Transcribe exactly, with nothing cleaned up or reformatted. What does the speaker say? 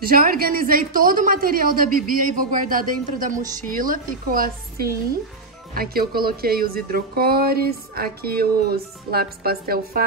Já organizei todo o material da Bibi e vou guardar dentro da mochila. Ficou assim. Aqui eu coloquei os hidrocores, aqui os lápis pastel.